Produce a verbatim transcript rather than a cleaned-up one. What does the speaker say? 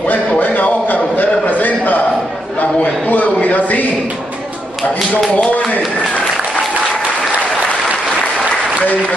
Supuesto, venga Oscar, usted representa la juventud de Unidad Sí. Aquí son jóvenes. De